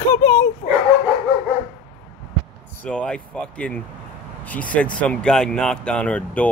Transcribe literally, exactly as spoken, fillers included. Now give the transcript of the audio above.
Come over. So I fucking, she said some guy knocked on her door.